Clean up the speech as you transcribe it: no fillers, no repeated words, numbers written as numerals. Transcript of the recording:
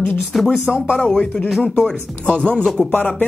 De distribuição para 8 disjuntores. Nós vamos ocupar apenas